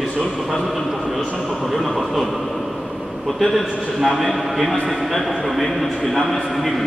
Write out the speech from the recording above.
Και σε όλο το φάσμα των υποχρεώσεων που απορρέουν από αυτόν. Ποτέ δεν τους ξεχνάμε και είμαστε ηθικά υποχρεωμένοι να τους φυλάμε στη μνήμη.